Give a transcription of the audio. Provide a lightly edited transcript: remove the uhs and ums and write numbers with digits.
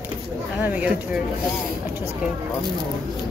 Let me give it to her. I'm too scared.